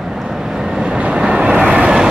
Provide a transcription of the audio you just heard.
(no speech)